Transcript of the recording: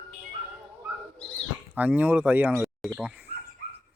500 തൈയാണ് കേട്ടോ.